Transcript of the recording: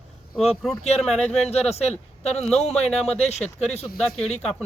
व fruit care management जर असेल तर 9 महिन्यामध्ये शेतकरीसुद्धा केळी कापण्या.